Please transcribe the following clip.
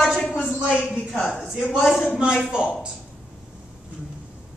Project was late because it wasn't my fault.